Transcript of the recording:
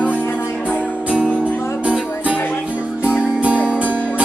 And I flowed through it. I wasn't as